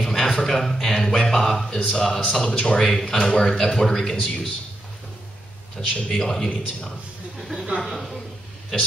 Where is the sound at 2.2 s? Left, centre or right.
Left.